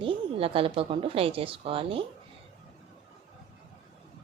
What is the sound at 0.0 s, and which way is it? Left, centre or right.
Speech, right.